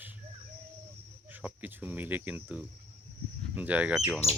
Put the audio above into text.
সব কিছু মিলে কিন্তু জায়গাটি অনবদ্য।